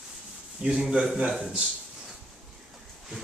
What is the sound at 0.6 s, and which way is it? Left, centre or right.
Speech, right.